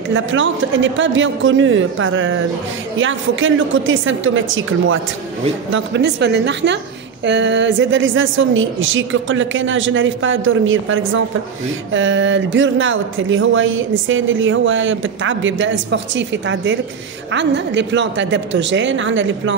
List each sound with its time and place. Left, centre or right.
0.1 s speech: right